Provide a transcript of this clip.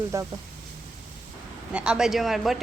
ને આ બાજુ અમારે.